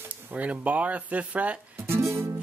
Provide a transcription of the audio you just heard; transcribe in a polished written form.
We're going to bar a 5th fret.